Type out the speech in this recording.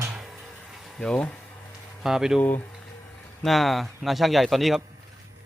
เดี๋ยว พาไปดู หน้าช่างใหญ่ตอนนี้ครับ